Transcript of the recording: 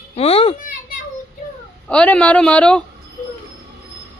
હં? અરે મારો મારો.